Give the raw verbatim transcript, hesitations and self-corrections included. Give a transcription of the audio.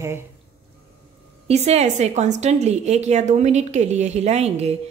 है। इसे ऐसे कॉन्स्टेंटली एक या दो मिनट के लिए हिलाएंगे।